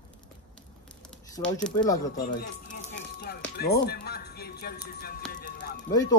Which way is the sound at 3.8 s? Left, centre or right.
Left.